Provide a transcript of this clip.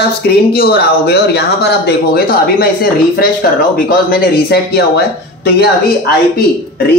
आप स्क्रीन की ओर आओगे और यहाँ पर आप देखोगे तो अभी मैं इसे रिफ्रेश कर रहा हूँ because मैंने रीसेट किया हुआ है, तो ये अभी आईपी